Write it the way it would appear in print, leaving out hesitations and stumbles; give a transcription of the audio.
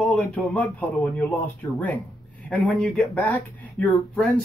Fall into a mud puddle and you lost your ring. And when you get back, your friends